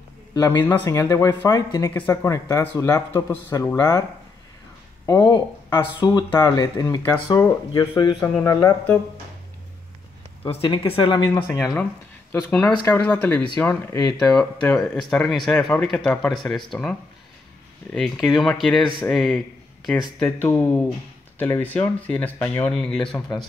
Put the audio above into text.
La misma señal de Wi-Fi tiene que estar conectada a su laptop o su celular o a su tablet. En mi caso, yo estoy usando una laptop, entonces tiene que ser la misma señal, ¿no? Entonces, una vez que abres la televisión, te está reiniciada de fábrica, te va a aparecer esto, ¿no? ¿En qué idioma quieres que esté tu televisión? Si en español, en inglés o en francés.